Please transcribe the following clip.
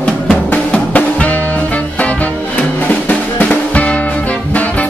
(no speech)